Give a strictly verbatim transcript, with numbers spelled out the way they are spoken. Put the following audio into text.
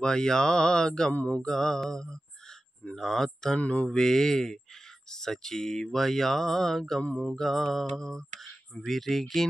నా తనువే సజీవయాగముగా విరిగి.